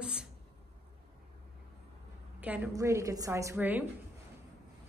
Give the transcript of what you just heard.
Again, really good sized room.